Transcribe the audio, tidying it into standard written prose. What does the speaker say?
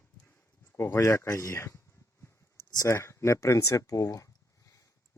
В кого яка є. Це не принципово.